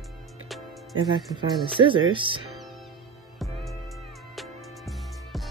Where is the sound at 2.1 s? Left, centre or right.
Right.